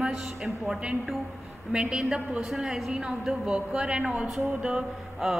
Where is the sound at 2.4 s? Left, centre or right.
Centre.